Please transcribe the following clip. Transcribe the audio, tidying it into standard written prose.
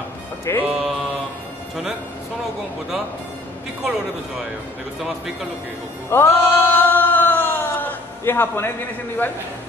Ok. 저는 손오공보다 피콜로를 더 좋아해요. Me gusta más Piccolo que Goku. ¡Oh! ¿Y en japonés viene siendo igual?